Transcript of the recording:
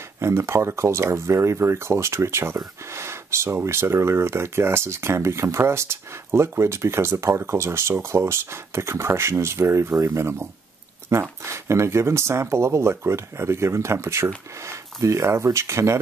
and the particles are very, very close to each other. So we said earlier that gases can be compressed. Liquids, because the particles are so close, the compression is very, very minimal. Now, in a given sample of a liquid at a given temperature, the average kinetic